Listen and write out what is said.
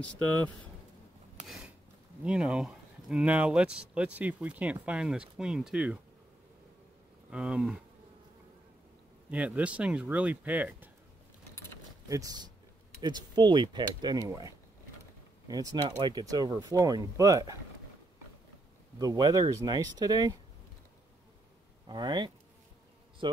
Stuff, you know. Now let's see if we can't find this queen too. Yeah, this thing's really packed. It's fully packed anyway. It's not like it's overflowing, but the weather is nice today. All right.